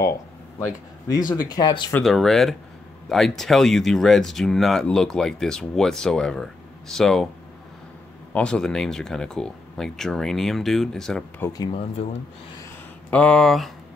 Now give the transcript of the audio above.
All. Like, these are the caps for the red. I tell you, the reds do not look like this whatsoever. So, also the names are kind of cool. Like Geranium Dude, is that a Pokemon villain?